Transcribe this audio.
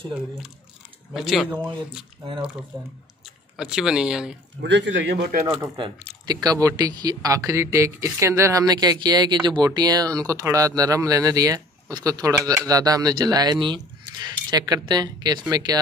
अच्छी लग रही है। मैं भी दूंगा ये 9 out of 10। अच्छी बनी है यानी। मुझे अच्छी लगी है बहुत, 10 out of 10। Tikka बोटी की आखिरी टेक। इसके अंदर हमने क्या किया है कि जो बोटी हैं उनको थोड़ा नरम रहने दिया है, उसको थोड़ा ज़्यादा हमने जलाया नहीं है। चेक करते हैं कि इसमें क्या।